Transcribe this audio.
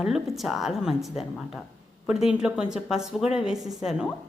కల్లుప్పు చాలా మంచిదనమాట. ఇప్పుడు దీంట్లో కొంచెం పసుపు కూడా వేసేసాను.